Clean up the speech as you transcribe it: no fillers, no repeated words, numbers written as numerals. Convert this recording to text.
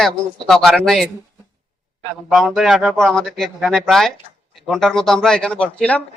এখন কোথাও কারেন্ট নাই। এখন ব্রাহ্মণবাড়িয়া আসার পর আমাদেরকে এখানে প্রায় 1 ঘন্টার মতো আমরা এখানে বসছিলাম।